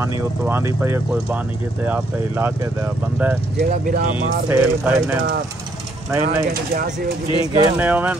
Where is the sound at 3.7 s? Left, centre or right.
Right.